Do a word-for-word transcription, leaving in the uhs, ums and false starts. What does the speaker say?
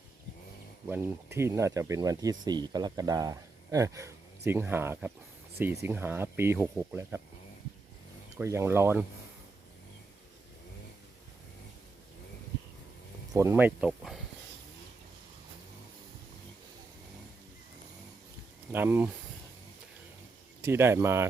วันที่น่าจะเป็นวันที่สี่กรกฎาคมเอ้ยสิงหาครับสี่สิงหาปีหกหกแล้วครับ ก็ยังร้อน ฝนไม่ตก น้ำ ที่ได้มา